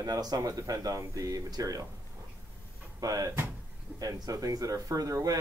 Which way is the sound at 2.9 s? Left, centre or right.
Right.